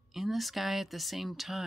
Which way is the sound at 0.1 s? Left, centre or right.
Centre.